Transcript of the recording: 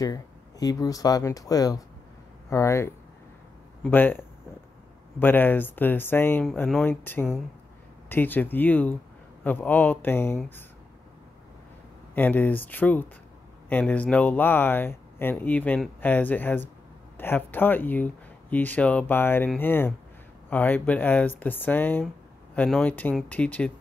Hebrews 5:12. All right. But as the same anointing teacheth you of all things, and is truth, and is no lie, and even as it has have taught you, ye shall abide in him. All right, but as the same anointing teacheth